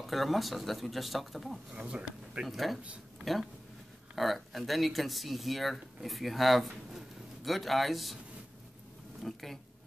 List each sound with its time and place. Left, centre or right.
0.0 s speech: centre
1.8 s speech: right
2.4 s speech: centre
9.2 s speech: centre